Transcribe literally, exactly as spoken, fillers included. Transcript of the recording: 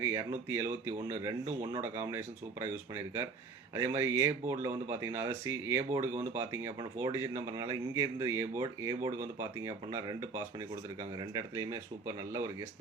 இரநூத்தி எழுபத்தி ஒன்று ரெண்டும் ஒன்னோட காம்பினேஷன் சூப்பராக யூஸ் பண்ணியிருக்கார். அதே மாதிரி ஏ போர்டில் வந்து பார்த்தீங்கன்னா, அதாவது சி ஏ போர்டுக்கு வந்து பார்த்தீங்க அப்படின்னா ஃபோர் டிஜிட் நம்பர்னால இங்கே இருந்து ஏ போர்டு ஏ போர்டுக்கு வந்து பார்த்தீங்க அப்படின்னா ரெண்டு பாஸ் பண்ணி கொடுத்துருக்காங்க. ரெண்டு இடத்துலையுமே சூப்பர் நல்ல ஒரு கெஸ்.